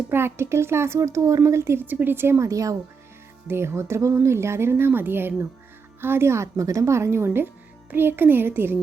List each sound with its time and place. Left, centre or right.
0.1 s speech: right
1.8 s a child's voice: right
2.4 s speech: right
3.4 s a child's voice: right